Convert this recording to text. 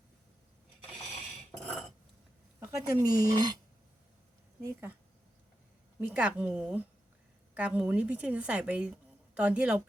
แล้วก็จะมี นี่ค่ะ มีกากหมู กากหมูนี่พี่ชื่นจะใส่ไปตอนที่เรา